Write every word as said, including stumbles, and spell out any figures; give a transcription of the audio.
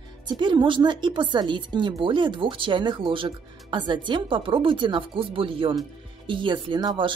Теперь можно и посолить не более двух чайных ложек, а затем попробуйте на вкус бульон. Если на ваш